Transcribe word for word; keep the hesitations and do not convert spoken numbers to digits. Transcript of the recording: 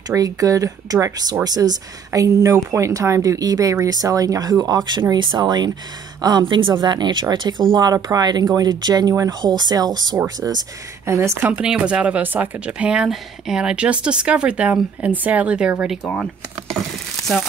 Good direct sources. I no point in time do eBay reselling, Yahoo auction reselling, um, things of that nature. I take a lot of pride in going to genuine wholesale sources. And this company was out of Osaka, Japan, and I just discovered them, and sadly they're already gone. So